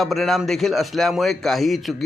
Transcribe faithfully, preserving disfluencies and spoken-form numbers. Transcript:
परिणाम देखील असल्यामुळे काही चुकी.